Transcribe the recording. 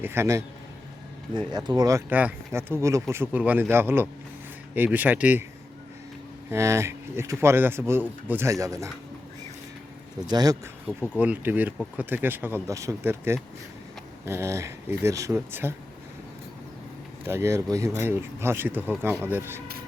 এখানে এত বড় একটা এতগুলো পশু কোরবানি দেওয়া হলো, এই বিষয়টি একটু পরে যাচ্ছে বোঝাই যাবে না। তো যাই হোক, উপকূল টিভির পক্ষ থেকে সকল দর্শকদেরকে ঈদের শুভেচ্ছা। ত্যাগের মহিমায় উদ্ভাসিত হোক আমাদের।